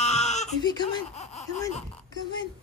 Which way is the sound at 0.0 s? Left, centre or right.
Left.